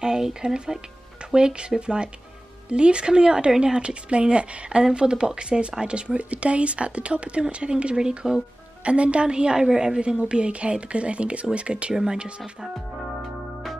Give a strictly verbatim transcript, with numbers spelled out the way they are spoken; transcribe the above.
A kind of like twigs with like leaves coming out. I don't know how to explain it. And then for the boxes, I just wrote the days at the top of them, which I think is really cool. And then down here I wrote everything will be okay, because I think it's always good to remind yourself that.